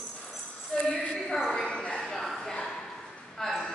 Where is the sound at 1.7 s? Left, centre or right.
Centre.